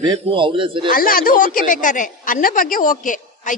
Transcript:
ಬೇಕು, ಅವ್ರದೇ ಸರಿ. ಅಲ್ಲ, ಅದು ಓಕೆ, ಬೇಕಾದ್ರೆ ಅನ್ನೋ ಬಗ್ಗೆ ಓಕೆ.